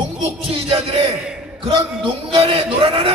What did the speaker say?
종북주의자들의 그런 농간에 놀아나는.